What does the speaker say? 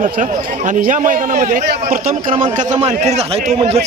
आणि या मैदानामध्ये प्रथम क्रमांकाचा मानकरी झालाय तो म्हणजे.